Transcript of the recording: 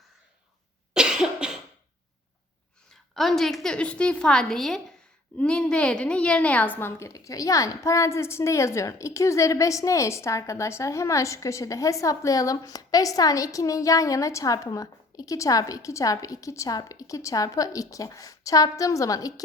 Öncelikle üslü ifadenin değerini yerine yazmam gerekiyor. Yani parantez içinde yazıyorum. 2 üzeri 5 neye eşit arkadaşlar? Hemen şu köşede hesaplayalım. 5 tane 2'nin yan yana çarpımı. 2 çarpı 2 çarpı 2 çarpı 2 çarpı 2. Çarptığım zaman 2